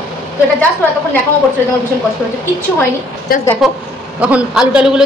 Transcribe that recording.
তো এটা জাস্ট ওরা তখন ন্যাকামো করছিল যে আমার ভীষণ কষ্ট হচ্ছে, কিচ্ছু হয়নি। জাস্ট দেখো তখন আলু টালুগুলো।